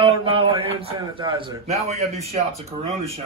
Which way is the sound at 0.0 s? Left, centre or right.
Right.